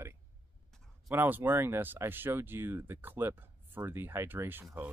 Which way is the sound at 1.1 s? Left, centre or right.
Right.